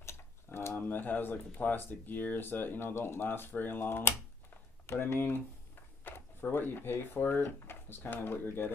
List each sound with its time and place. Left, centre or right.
0.0 s speech: left